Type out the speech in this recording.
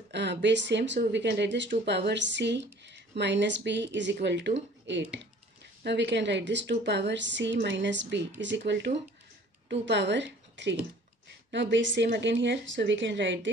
Base same, so we can write this 2 power c minus b is equal to 8. Now we can write this 2 power c minus b is equal to 2 power 3. Now base same again here, so we can write this.